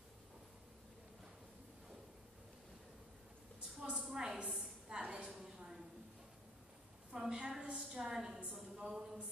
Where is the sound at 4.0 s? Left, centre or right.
Centre.